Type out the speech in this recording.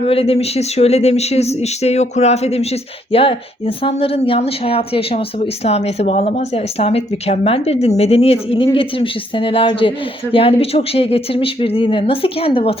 Böyle demişiz, şöyle demişiz, işte yok hurafe demişiz. Ya insanların yanlış hayatı yaşaması bu İslamiyet'e bağlamaz ya. İslamiyet mükemmel bir din. Medeniyet, ilim getirmişiz senelerce. Yani birçok şey getirmiş bir dine. Nasıl kendi